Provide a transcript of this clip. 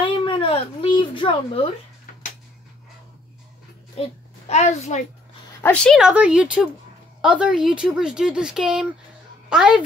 I am gonna leave drone mode. It as like I've seen other YouTubers do this game. I've